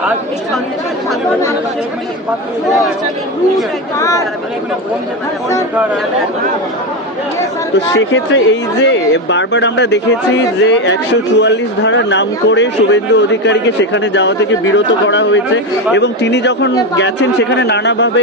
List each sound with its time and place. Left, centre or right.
2.6 s speech: centre
7.9 s speech: left